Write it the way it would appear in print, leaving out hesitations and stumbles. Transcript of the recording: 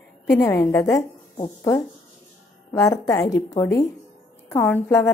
പിന്നെ വേണ്ടത് ഉപ്പ്, വറുത്ത അരിപ്പൊടി, കോൺഫ്ലവർ.